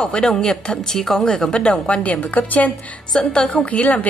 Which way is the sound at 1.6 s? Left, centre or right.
Left.